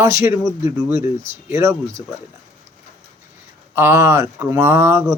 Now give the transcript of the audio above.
মধ্যে ডুবে রয়েছে, এরা বুঝতে পারে না। আর ক্রমাগত।